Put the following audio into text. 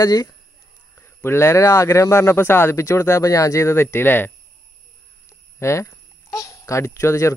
പിള്ളേരെ ആഗ്രഹം പറഞ്ഞപ്പോ സാധിപ്പിച്ചു കൊടുത്തപ്പോ ഞാൻ ചെയ്ത തെറ്റില്ലേ? കടിച്ചു അത് ചെറു.